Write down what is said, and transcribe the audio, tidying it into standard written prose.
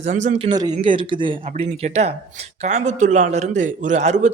ஜம்ஜம் கிணறு எங்கே இருக்குது அப்படின்னு கேட்டால், காபத்துல்லாவிலிருந்து ஒரு 60.